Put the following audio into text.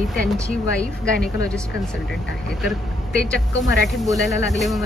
त्यांची wife gynaecologist consultant आहे, तर ते चक्क मराठीत बोलायला लागले. मग.